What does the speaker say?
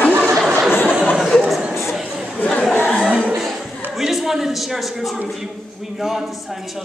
We just wanted to share a scripture with you. We know at this time children.